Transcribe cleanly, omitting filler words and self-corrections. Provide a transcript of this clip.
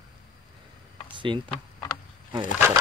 Cinta. Ahí está.